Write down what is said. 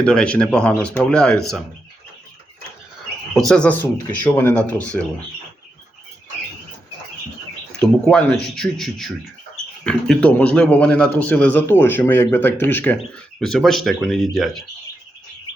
До речі, непогано справляються. Оце за сутки, що вони натрусили. То буквально чуть-чуть, чуть-чуть. І то, можливо, вони натрусили за того, що ми якби так трішки. Ось бачите, як вони їдять.